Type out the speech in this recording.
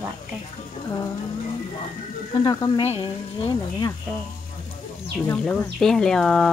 Con đâu có mẹ dễ nữa hả? Lúc tia liò.